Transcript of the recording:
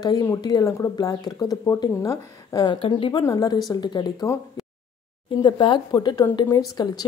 கை முட்டிலெல்லாம் கூட பிளாக் இருக்கும். அது போட்டிங்கன்னா கண்டிப்பாக நல்ல ரிசல்ட் கிடைக்கும். இந்த பேக் போட்டு 20 மினிட்ஸ் கழித்து.